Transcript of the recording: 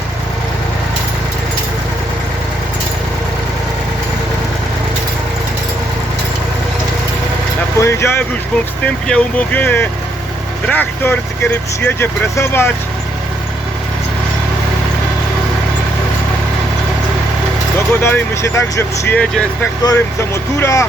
Na poniedziałek już mōm wstympnie umōwiōny traktor, kery przijedzie presować. Dogodali my sie tak, że przijedzie z traktorym, co mŏ tura.